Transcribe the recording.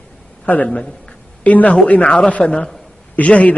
هذا الملك إنه إن عرفنا جهد.